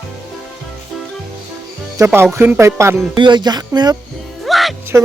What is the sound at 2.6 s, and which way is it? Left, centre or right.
Speech, right.